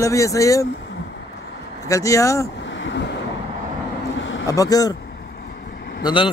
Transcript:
المهلبية سيم؟ اكلتيها؟ أبو بكر نضل.